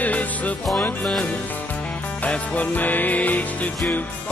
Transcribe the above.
Disappointment, that's what makes the jukebox.